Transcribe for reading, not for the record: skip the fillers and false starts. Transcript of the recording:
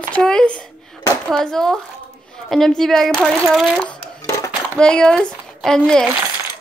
Toys, a puzzle, an empty bag of party poppers, Legos, and this.